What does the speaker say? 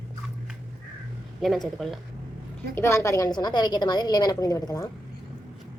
Lemon சேர்த்துக்கொள்ளலாம். இப்போ வந்து பார்த்தீங்கன்னு சொன்னால் தேவைக்கேற்ற மாதிரி லெமனை புழிந்து விட்டுக்கலாம்.